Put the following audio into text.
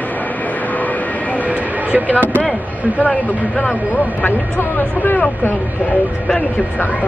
귀엽긴 한데 불편하기도 불편하고 16,000원을 소비할 만큼 그렇게 특별하게 귀엽진 않다.